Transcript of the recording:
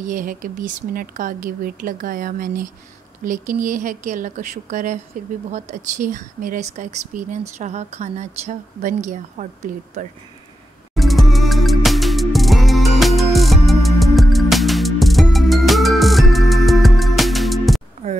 ये है कि 20 मिनट का आगे वेट लगाया मैंने, लेकिन ये है कि अल्लाह का शुक्र है फिर भी बहुत अच्छी मेरा इसका एक्सपीरियंस रहा, खाना अच्छा बन गया हॉट प्लेट पर। और।